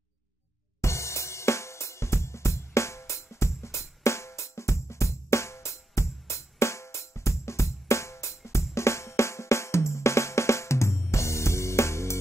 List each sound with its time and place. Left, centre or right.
0.7 s hi-hat: left